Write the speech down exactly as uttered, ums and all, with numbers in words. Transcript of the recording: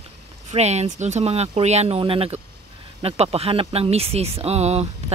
Friends, dun sa mga Koreano na nag, nagpapahanap ng misis, oh.